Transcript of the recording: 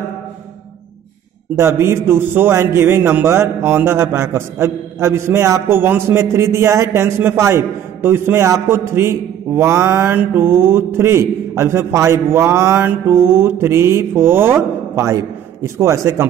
The beef to show and giving number on the abacus. अब इसमें आपको once में 3 दिया है, टेंस में 5, तो इसमें आपको 3 1 2 3, अब इसमें 5 1 2 3 4 5, इसको ऐसे।